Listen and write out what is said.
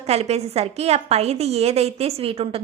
కలిపేసేసరికి ఆ పైది ఏదైతే స్వీట్ ఉంటుందో.